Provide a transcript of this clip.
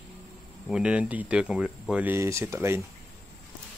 Kemudian nanti kita akan boleh set up lain.